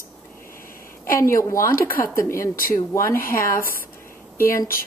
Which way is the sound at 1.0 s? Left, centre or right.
Left.